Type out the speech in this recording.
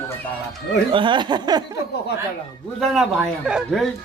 তো কথা না, বুঝে না ভাই আমার। এই।